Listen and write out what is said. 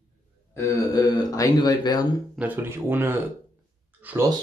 eingeweiht werden. Natürlich ohne Schloss.